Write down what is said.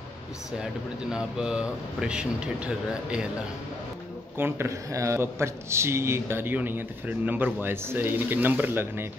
اس side پر جناب operation theatre ہے، اے آلا کاؤنٹر، پرچی جاری ہونی ہے تے پھر نمبر وائز، یعنی کہ نمبر لگنے۔